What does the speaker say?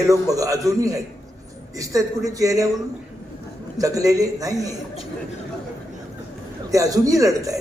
लोक बघा, अजूनही आहेत, दिसत आहेत कुठे चेहऱ्यावरून थकलेले नाही आहेत, ते अजूनही लढत आहेत.